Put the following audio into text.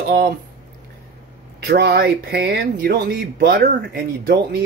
Dry pan. You don't need butter and you don't need